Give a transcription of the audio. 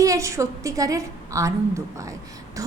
এর সত্যিকারের আনন্দ পায়।